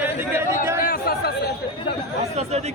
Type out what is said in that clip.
আস্তে আস্তে।